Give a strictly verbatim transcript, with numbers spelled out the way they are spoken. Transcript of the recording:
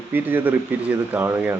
Repeat ചെയ്ത് repeat ചെയ്ത് കാണുകയാണ്.